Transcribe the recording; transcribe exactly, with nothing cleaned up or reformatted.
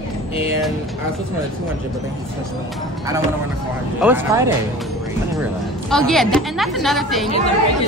And I was supposed to run a two hundred, but then he switched me. I don't want to run a four hundred. Oh, it's Friday. I didn't realize. Oh yeah, that, and that's another thing.